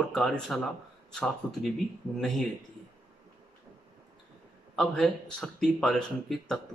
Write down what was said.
और कार्यशाला साफ सुथरी भी नहीं रहती है। अब है शक्ति पारेषण के तत्व।